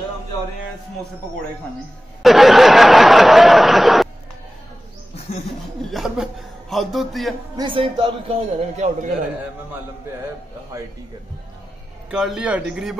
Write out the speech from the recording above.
हम जा रहे हैं समोसे पकौड़े खाने। यार मैं हद होती है। नहीं सही बता, कहाँ जाना है, क्या होटल का नाम? मैं मालूम पे है हाई टी करनी। कर लिया हाई टी गरीब।